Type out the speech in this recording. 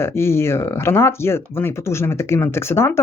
І гранат є вони потужними такими антиоксидантами.